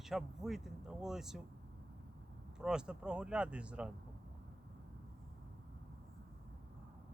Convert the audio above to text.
Хоча б вийти на вулицю, просто прогулятись зранку.